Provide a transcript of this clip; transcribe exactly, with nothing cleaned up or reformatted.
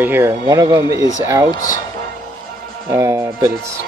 Right here, one of them is out, uh, but it's